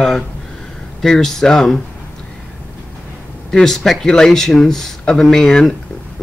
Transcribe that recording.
There's speculations of a man.